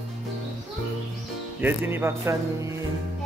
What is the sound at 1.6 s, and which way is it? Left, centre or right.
Music, centre.